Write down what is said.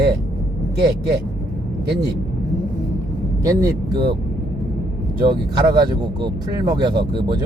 깻잎. 깻잎 그 저기 갈아가지고 그 풀 먹여서 그 뭐죠?